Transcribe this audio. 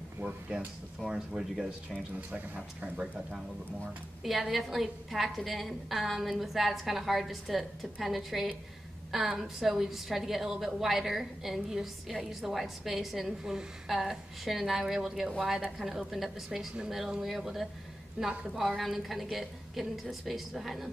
Work against the Thorns. What did you guys change in the second half to try and break that down a little bit more? Yeah, they definitely packed it in, and with that, it's kind of hard just to penetrate. So we just tried to get a little bit wider and use the wide space. And when Shin and I were able to get wide, that kind of opened up the space in the middle, and we were able to knock the ball around and kind of get into the spaces behind them.